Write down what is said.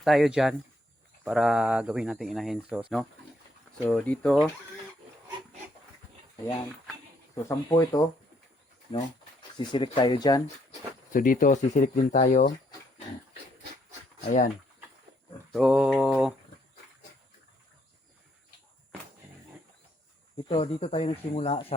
Tayo dyan para gawin natin inahin. So, no? So, dito, ayan. So, 10 ito, no? Sisilik tayo dyan. So, dito, sisilik din tayo. Ayan. So, ito, dito tayo nagsimula sa